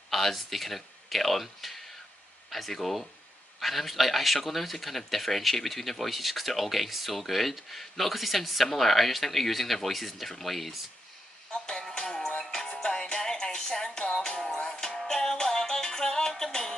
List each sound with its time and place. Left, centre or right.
0.1 s speech: centre
11.5 s a sound: centre
11.9 s music: centre